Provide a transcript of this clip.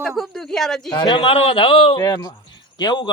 તો ખૂબ દુખિયાર હતી. છે મારો વધાવો. કેવું?